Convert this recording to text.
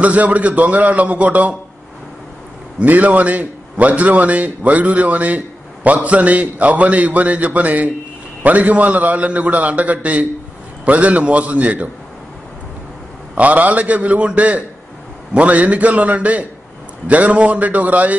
ఎంతసేపటికి దొంగరాళ్ళు అమ్ముకోవటం, నీలమని, వజ్రమని, వైడూర్యమని, పచ్చని, అవ్వని ఇవ్వని అని చెప్పని పనికిమాలిన రాళ్లన్నీ కూడా అంటగట్టి ప్రజల్ని మోసం చేయటం. ఆ రాళ్లకే విలువ ఉంటే మొన్న ఎన్నికల్లోనండి జగన్మోహన్ రెడ్డి ఒక రాయి.